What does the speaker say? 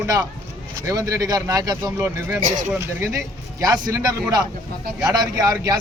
రేవంత్ రెడ్డి గారి నాయకత్వంలో నిర్ణయం తీసుకోవడం జరిగింది. గ్యాస్ సిలిండర్లు కూడా ఏడాదికి 6 గ్యాస్.